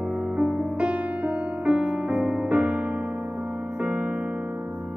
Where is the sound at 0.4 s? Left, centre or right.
Right.